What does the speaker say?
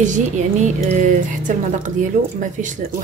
يجي يعني حتى المذاق ديالو ما فيش.